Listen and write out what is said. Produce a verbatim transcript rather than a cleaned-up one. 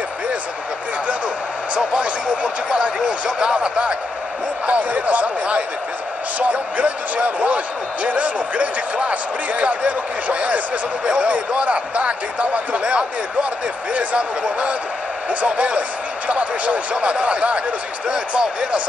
Defesa do campeonato. Tentando São Paulo tem vinte e quatro gols, é o melhor ataque. O Palmeiras a melhor defesa. Só é um grande duelo hoje, tirando o grande clássico. Brincadeira que joga a defesa do Verdão. É o melhor ataque. Tentava ali o Léo. A melhor defesa no comando. O Palmeiras vinte e quatro gols, é o melhor ataque. Primeiros instantes. O Palmeiras.